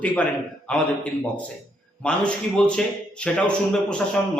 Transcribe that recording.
পারেন আমাদের ইনবক্সে। মানুষ কি বলছে সেটাও শুনবে প্রশাসন।